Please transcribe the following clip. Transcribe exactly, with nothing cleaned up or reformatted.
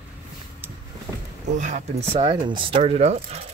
We'll hop inside and start it up.